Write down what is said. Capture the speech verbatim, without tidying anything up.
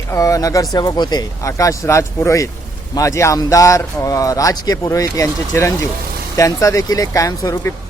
अ, नगरसेवक होते आकाश राज पुरोहित, माजी आमदार अ, राज के पुरोहित यांचे चिरंजीव, त्यांचा देखील एक कायमस्वरूपी.